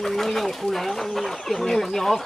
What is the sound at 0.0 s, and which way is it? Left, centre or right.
Speech, centre.